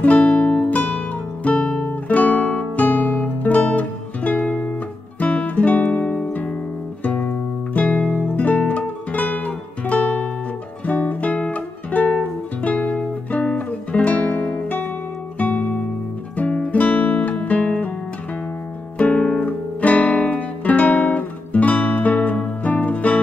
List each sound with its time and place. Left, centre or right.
0.0 s music: left
5.2 s guitar: left
7.0 s music: left
16.3 s guitar: left
18.9 s music: left
19.4 s guitar: left